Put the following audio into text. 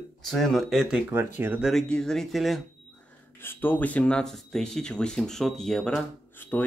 Цену этой квартиры, дорогие зрители, 118 800 евро стоит.